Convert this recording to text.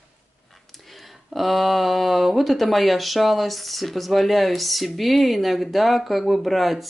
Вот это моя шалость. Позволяю себе иногда как бы брать.